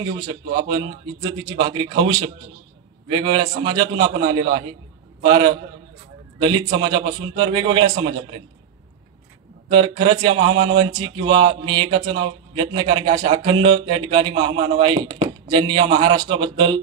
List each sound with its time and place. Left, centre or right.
0.0 s speech: centre
9.7 s speech: centre